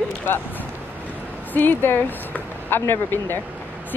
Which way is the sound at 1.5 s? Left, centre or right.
Left.